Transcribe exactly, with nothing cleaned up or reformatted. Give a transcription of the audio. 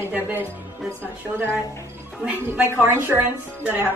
My debit, let's not show that. My, my car insurance that I have.